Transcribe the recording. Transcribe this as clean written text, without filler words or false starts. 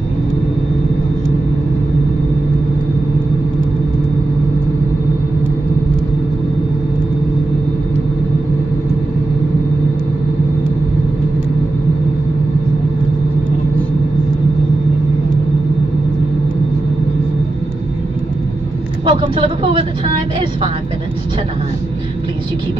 Welcome to Liverpool, where the time is 5 minutes to 9. Please do keep